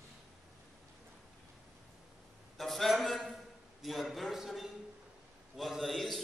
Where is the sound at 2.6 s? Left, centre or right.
Centre.